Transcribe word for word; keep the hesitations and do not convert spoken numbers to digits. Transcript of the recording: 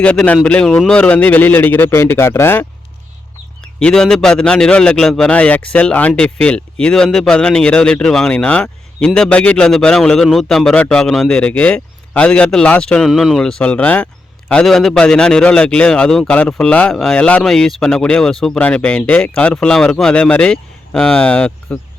அதுக்கடுத்து நண்பர்களே, இன்னொரு வந்து வெளியில் அடிக்கிற பெயிண்ட் காட்டுறேன். இது வந்து பார்த்தீங்கன்னா நிரோலக்கில் வந்து பார்த்தீங்கன்னா எக்ஸல் ஆன்டிஃபீல். இது வந்து பார்த்தீங்கன்னா நீங்கள் இருபது லிட்டர் வாங்கினீங்கன்னா இந்த பக்கெட்டில் வந்து பார்த்தீங்கன்னா உங்களுக்கு நூற்றம்பது ரூபா டோக்கன் வந்து இருக்குது. அதுக்கடுத்து லாஸ்ட் ஒன்று இன்னொன்று உங்களுக்கு சொல்கிறேன். அது வந்து பார்த்தீங்கன்னா நிரோலக்லேயே அதுவும் கலர்ஃபுல்லாக எல்லாருமே யூஸ் பண்ணக்கூடிய ஒரு சூப்பரான பெயிண்ட்டு. கலர்ஃபுல்லாகவும் இருக்கும். அதே மாதிரி.